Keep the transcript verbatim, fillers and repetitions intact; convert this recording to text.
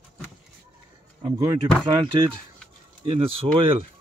I'm going to plant it in the soil.